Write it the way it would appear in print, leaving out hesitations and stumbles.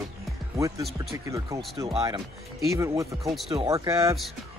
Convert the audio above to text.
With this particular Cold Steel item. Even with the Cold Steel Archives,